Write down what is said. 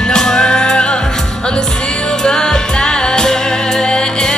The world on a silver platter.